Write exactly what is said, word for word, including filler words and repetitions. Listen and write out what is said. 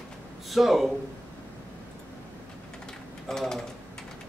So, uh,